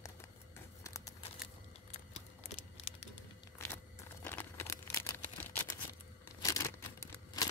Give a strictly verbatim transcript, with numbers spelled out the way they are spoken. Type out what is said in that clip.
(no speech)